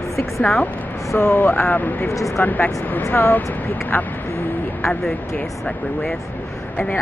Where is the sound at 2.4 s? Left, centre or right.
Left.